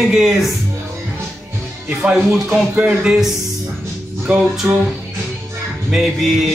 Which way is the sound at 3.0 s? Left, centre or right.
Centre.